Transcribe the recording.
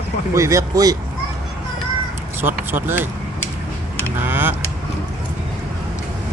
คุยเว็บคุย สดสดเลย นั่นนะ